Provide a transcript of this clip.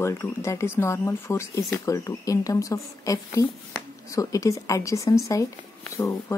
To, that is normal force is equal to, in terms of Ft, so it is adjacent side. So